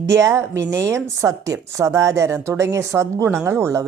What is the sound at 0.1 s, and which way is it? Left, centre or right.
Speech, right.